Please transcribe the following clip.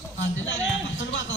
Candelaria, pass to Lobato.